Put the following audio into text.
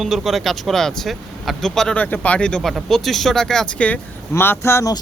সুন্দর করে কাজ করা আছে। আর দোপাট্টারও একটা পার্টি দোপাট্টা, 2500 টাকায় আজকে মাথা নষ্ট।